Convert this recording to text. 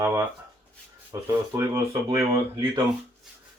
Особливо літом.